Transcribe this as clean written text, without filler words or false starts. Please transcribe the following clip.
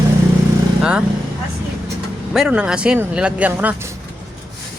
Ha? Asin. Mayroon ng asin. Nilagyan ko na.